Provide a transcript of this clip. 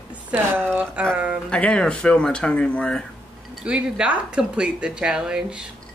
So, I can't even feel my tongue anymore. We did not complete the challenge.